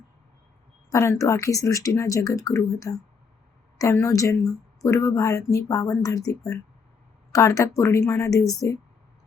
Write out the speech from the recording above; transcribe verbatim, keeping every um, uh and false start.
પરંતુ આખી સૃષ્ટિના જગતગુરુ હતા. તેમનો જન્મ પૂર્વ ભારતની પાવન ધરતી પર કારતક પૂર્ણિમાના દિવસે.